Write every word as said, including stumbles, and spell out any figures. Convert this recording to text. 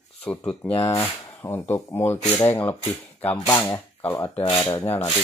Sudutnya untuk multi ring lebih gampang ya, kalau ada relnya nanti.